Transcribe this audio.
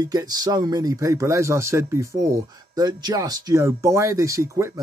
We get so many people, as I said before, that just, you know, buy this equipment.